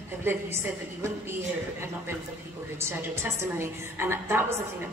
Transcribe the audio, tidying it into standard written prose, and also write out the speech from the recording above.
Have lived. You said that you wouldn't be here if it had not been for people who had shared your testimony, and that was the thing that